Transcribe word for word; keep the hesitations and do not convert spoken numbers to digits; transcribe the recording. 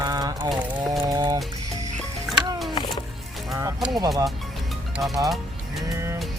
어, 어. 아, 파는 거 봐봐. 자, 봐. 음.